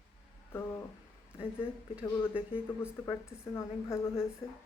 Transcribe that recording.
তো এই যে পিঠাগুলো দেখেই তো বুঝতে পারতেছেন অনেক ভালো হয়েছে।